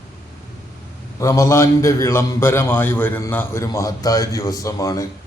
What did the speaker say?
റമദാനിന്റെ വിളംബരമായി വരുന്ന ഒരു മഹത്തായ ദിവസമാണ്.